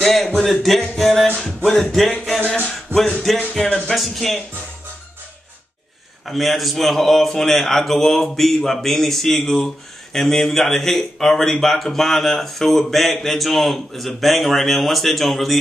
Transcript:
That with a dick in it, with a dick in it, with a dick in it. Bet you can't. I mean, I just went off on that I Go Off beat by Beanie Sigel. And man, we got a hit already by Cabana. Throw It Back. That joint is a banger right now. Once that joint released,